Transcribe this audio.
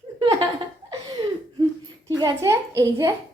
ঠিক আছে, এই যে।